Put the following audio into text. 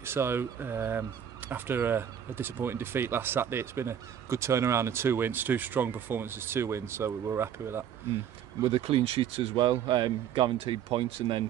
So after a disappointing defeat last Saturday, it's been a good turnaround and 2 wins, 2 strong performances, 2 wins, so we were happy with that. With the clean sheets as well, guaranteed points, and then